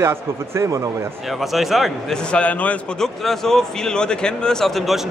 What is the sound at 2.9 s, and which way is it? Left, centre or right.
A man's voice, centre.